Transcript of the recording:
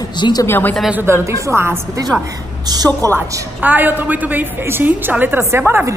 Gente, a minha mãe tá me ajudando. Tem churrasco, tem churrasco. Chocolate. Ai, eu tô muito bem feita. Gente, a letra C é maravilhosa.